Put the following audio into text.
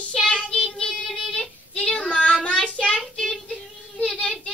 Shark doo doo doo doo doo doo, mama shark doo doo doo.